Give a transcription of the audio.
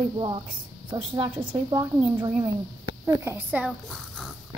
Sleepwalks. So she's actually sleepwalking and dreaming. Okay, so.